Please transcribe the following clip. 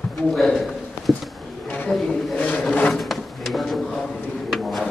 موجزة. هتجد الثلاثة دول بينهم خط فكري معين.